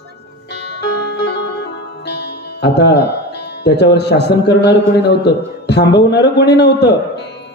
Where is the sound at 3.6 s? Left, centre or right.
Left.